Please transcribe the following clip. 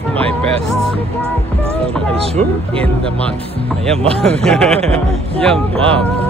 My best photo. Are you sure? In the month. Yeah, mom. Yeah, mom.